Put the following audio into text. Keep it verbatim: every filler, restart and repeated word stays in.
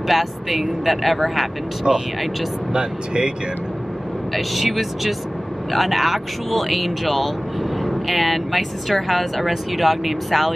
Best thing that ever happened to Oh, me. I just... None taken. She was just an actual angel. And my sister has a rescue dog named Sally.